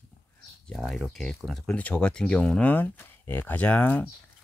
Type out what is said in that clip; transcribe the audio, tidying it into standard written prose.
자, 이렇게 끊어서. 그런데 저 같은 경우는 가장